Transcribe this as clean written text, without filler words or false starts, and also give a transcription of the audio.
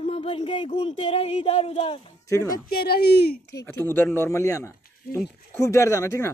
बन गए, घूमते रहे इधर उधर, ठीक ना, भटकते रही। ठीक। तुम उधर नॉर्मली आना, तुम खूब डर जाना, ठीक ना।